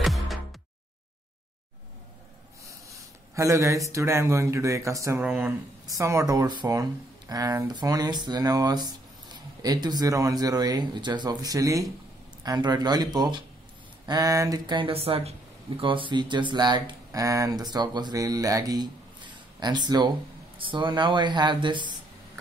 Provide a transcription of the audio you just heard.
Hello guys, today I'm going to do a custom ROM on somewhat old phone, and the phone is Lenovo's 82010A, which is officially Android Lollipop, and it kinda sucked because features lagged and the stock was really laggy and slow. So now I have this